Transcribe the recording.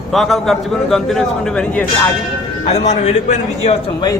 తోకలు ఖర్చుకుని గంతులు వేసుకుని ఇవన్నీ చేసి అది మనం వెళ్ళిపోయిన విజయోత్సవం.